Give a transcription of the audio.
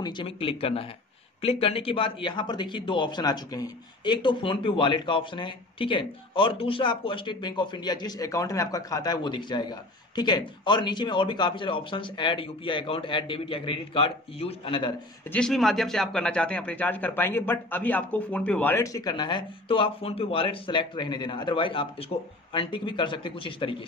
नीचे में क्लिक करना है। क्लिक करने के बाद यहाँ पर देखिए दो ऑप्शन आ चुके हैं, एक तो फोन पे वॉलेट का ऑप्शन है, ठीक है, और दूसरा आपको state bank of India जिस अकाउंट में आपका खाता है वो दिख जाएगा, ठीक है। और नीचे में और भी काफी सारे options, add UPI account, add debit या credit card, use another, जिस भी माध्यम से आप करना चाहते हैं आप रिचार्ज कर पाएंगे। बट अभी आपको फोन पे वॉलेट से करना है तो आप फोन पे वॉलेट सेलेक्ट रहने देना, अदरवाइज आप इसको अनटिक भी कर सकते हैं कुछ इस तरीके से।